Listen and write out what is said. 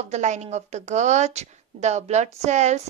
Of the lining of the gut, the blood cells.